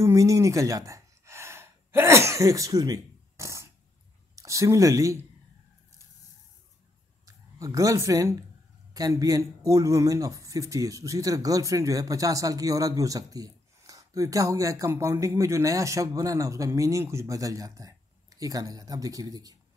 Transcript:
Meaning निकल जाता है। Excuse me. Similarly, girlfriend can be an old woman of 50 years. उसी तरह गर्लफ्रेंड जो है 50 साल की औरत भी हो सकती है। तो क्या हो गया है, कंपाउंडिंग में जो नया शब्द बना ना उसका मीनिंग कुछ बदल जाता है, ये कहना चाहता है। अब देखिए।